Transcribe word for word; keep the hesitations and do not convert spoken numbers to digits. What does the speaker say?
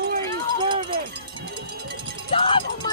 Who are you serving?